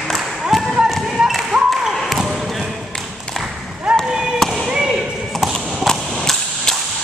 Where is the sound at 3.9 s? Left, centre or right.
Centre.